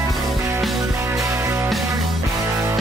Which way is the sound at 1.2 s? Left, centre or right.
Right.